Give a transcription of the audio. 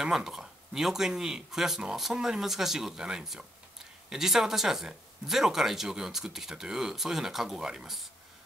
万とか2億円に増やすのはそんなに難しいことじゃないんですよ。実際私はですね、0から1億円を作ってきたという、そういうふうな過去があります。